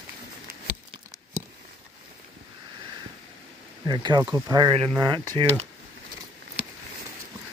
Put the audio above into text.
Got chalcopyrite in that too.